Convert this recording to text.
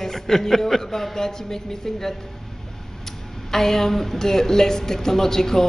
Yes, and you know about that, you make me think that I am the less technological.